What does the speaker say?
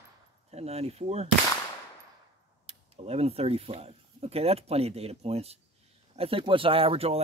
1094, 1135. Okay, that's plenty of data points. I think once I average all